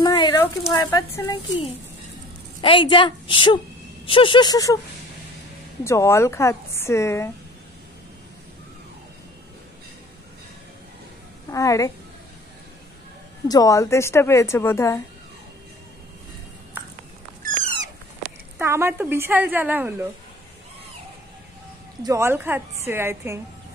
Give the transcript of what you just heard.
না, এরাও কি ভয় পাচ্ছে নাকি? এই যা, শু শু শু শু শু, জল খাচ্ছে। আরে জল তেষ্টা পেয়েছে বোধহয়। তা আমার তো বিশাল জ্বালা হলো, জল খাচ্ছে I think.